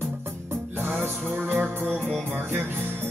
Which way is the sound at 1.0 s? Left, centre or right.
Right.